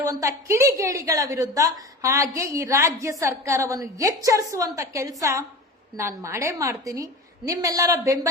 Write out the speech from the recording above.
ಕಿಡಿಗೇಡಿಗಳ ವಿರುದ್ಧ ಹಾಗೆ ಈ ರಾಜ್ಯ ಸರ್ಕಾರವನ್ನು ಎಚ್ಚರಿಸುವಂತ ಕೆಲಸ ನಾನು ಮಾಡೇ ಮಾಡ್ತೀನಿ. ನಿಮ್ಮೆಲ್ಲರ ಬೆಂಬಲ.